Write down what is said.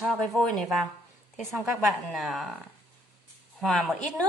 Cho cái vôi này vào. Thế xong các bạn hòa một ít nước.